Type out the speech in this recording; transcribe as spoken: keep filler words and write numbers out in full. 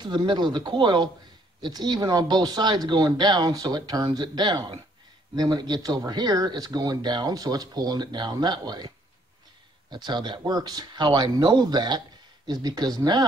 To the middle of the coil, it's even on both sides going down, so it turns it down. And then when it gets over here, it's going down, so it's pulling it down that way. That's how that works. How I know that is because now